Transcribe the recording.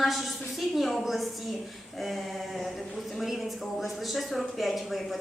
Нашій ж сусідній області, допустимо, Рівненська область, лише 45 випадків.